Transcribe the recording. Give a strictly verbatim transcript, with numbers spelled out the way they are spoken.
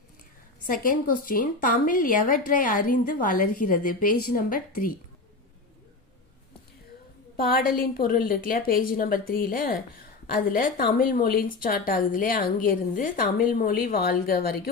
Second question, Tamil எவற்றை அறிந்து வளர்கிறது? Page number three. பாடலின் பொருள் இருக்கு இல்லையா பேஜ் நம்பர் த்ரீல, அதில் தமிழ் மொழின்னு ஸ்டார்ட் ஆகுது இல்லையா, அங்கேருந்து தமிழ் மொழி வாழ்க வரைக்கும்.